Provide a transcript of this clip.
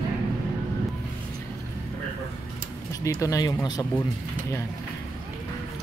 Tapos dito na yung mga sabon. Ayan.